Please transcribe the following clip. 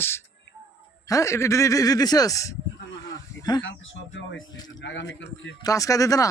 হ্যাঁ, এটা দিছিস? হ্যাঁ, তো আজকে দিতে না।